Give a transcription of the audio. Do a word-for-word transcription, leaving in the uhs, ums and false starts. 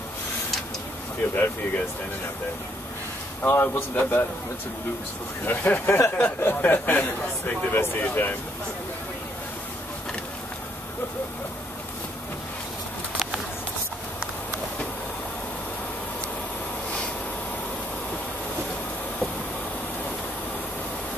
I feel bad for you guys standing out there. Oh, it wasn't that bad. I went to the loo. So. Make the best of your time.